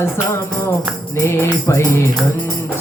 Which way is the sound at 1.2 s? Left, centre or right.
Left.